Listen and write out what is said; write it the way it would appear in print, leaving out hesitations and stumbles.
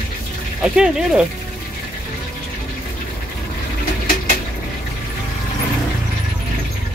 I can't hear the.